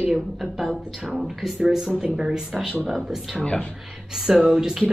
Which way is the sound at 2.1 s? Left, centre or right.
Right.